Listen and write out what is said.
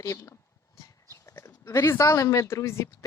Потрібно. Вирізали ми, друзі,